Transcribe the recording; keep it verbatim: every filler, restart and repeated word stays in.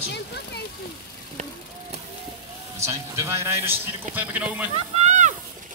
Het zijn de wijrijders die de kop hebben genomen.